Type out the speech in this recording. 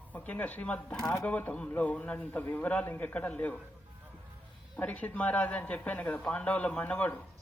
ముఖ్యంగా శ్రీమద్ భాగవతంలో ఉన్నంత వివరాలు ఇంకెక్కడా లేవు. పరీక్షిత్ మహారాజ్ అని చెప్పాను కదా, పాండవుల మనవడు.